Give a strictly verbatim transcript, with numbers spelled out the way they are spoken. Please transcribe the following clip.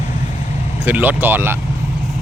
ขึ้นรถก่อนละ